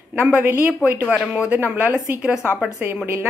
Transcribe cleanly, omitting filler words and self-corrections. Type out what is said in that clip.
நம்ம வெளியே போயிட்டு வரும்போது நம்மளால் சீக்கிரம் சாப்பாடு செய்ய முடியலன்னா.